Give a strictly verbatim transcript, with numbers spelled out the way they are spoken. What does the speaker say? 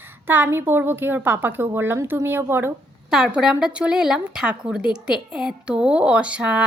তা আমি পরবো কি, ওর পাপাকেও বললাম তুমিও পরো। তারপরে আমরা চলে এলাম ঠাকুর দেখতে। এত অসা।